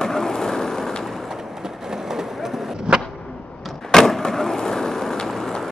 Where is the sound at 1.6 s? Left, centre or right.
Centre.